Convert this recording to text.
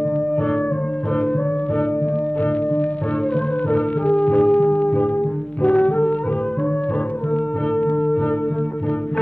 (no speech)